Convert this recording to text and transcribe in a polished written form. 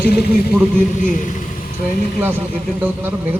ఇప్పుడు దీనికి training క్లాసులకు attend అవుతున్నారు. మిగతా.